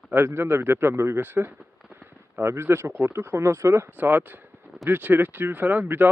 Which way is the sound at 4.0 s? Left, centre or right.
Right.